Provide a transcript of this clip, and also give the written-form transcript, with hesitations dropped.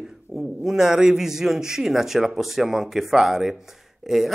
Una revisioncina ce la possiamo anche fare.